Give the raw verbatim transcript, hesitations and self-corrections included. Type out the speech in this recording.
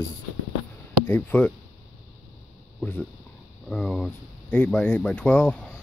Eight foot, what is it? Oh, it's eight by eight by twelve.